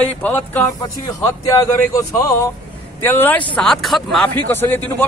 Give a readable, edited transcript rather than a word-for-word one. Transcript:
बलात्कारपछि हत्या गरेको छ, त्यसलाई सात खत माफी कसैले दिनु?